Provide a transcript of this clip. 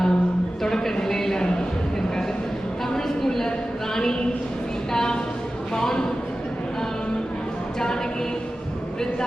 தொடக்க நிலையில் இருக்காரு. தமிழ் ஸ்கூலில் ராணி, சீதா, பான், ஜானகி, பிருந்தா.